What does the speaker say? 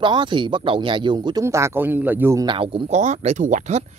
Đó thì bắt đầu nhà vườn của chúng ta coi như là vườn nào cũng có để thu hoạch hết.